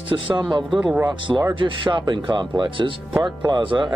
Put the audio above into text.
To some of Little Rock's largest shopping complexes, Park Plaza.